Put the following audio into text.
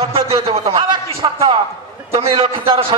শর্ত দিয়ে দেবো তোমাকে। আবার কি শর্ত? তুমি লক্ষ্মীদার।